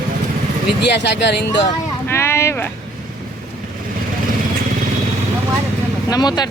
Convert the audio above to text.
Vidyasagar Indore. આવ્યા નમોતર.